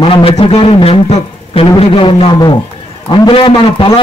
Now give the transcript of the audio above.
మన మత్స్యకారులు ఎంత కలివిడిగా ఉన్నామో, అందులో మన